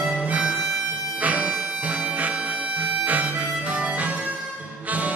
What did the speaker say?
(no speech)